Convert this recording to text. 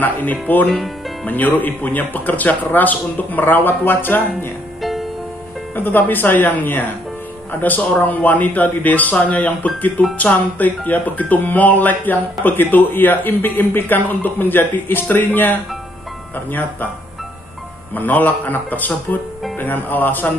Anak ini pun menyuruh ibunya bekerja keras untuk merawat wajahnya. Nah, tetapi sayangnya, ada seorang wanita di desanya yang begitu cantik, ya, begitu molek, yang begitu ia impi-impikan untuk menjadi istrinya. Ternyata menolak anak tersebut dengan alasan